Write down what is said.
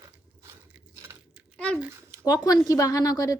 কখন কি বাহানা করে।